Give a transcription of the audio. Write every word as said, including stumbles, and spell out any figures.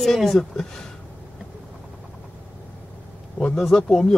семьдесят. Он нас запомнил.